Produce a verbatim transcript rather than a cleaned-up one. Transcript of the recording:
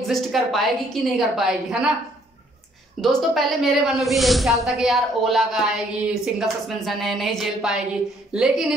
Exist कर पाएगी कि नहीं कर पाएगी, है ना। दोस्तों पहले मेरे मन में भी यही ख्याल था कि यार ओला का आएगी, सिंगल सस्पेंशन है, नहीं झेल पाएगी, लेकिन।